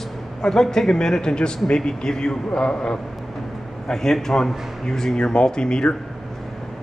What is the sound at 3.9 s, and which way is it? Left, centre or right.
Speech, centre.